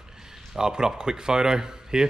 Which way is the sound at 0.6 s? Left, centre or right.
Centre.